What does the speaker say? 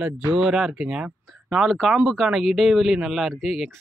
ஜோராக இருக்குங்க. 4 காம்புக்கான இடைவெளி நல்லா இருக்குது.